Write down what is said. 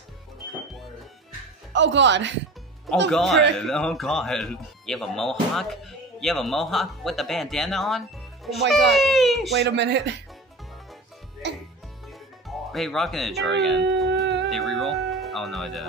Oh god. Oh god. Oh god. You have a mohawk? You have a mohawk with a bandana on? Oh my god. Wait a minute. Hey, Rocket in a jar again. Did it reroll? Oh no, I didn't.